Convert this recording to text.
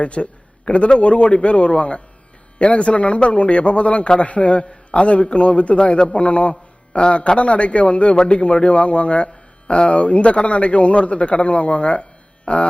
ஆயிடுச்சு. கிட்டத்தட்ட 1 கோடி பேர் வருவாங்க. எனக்கு சில நண்பர்கள் உண்டு, எப்போ பார்த்தாலும் கடன், அதை விற்கணும், விற்று தான் இதை பண்ணணும், கடன் அடைக்க வந்து வட்டிக்கு மறுபடியும் வாங்குவாங்க, இந்த கடன் அடைக்க இன்னொருத்தர்கிட்ட கடன் வாங்குவாங்க.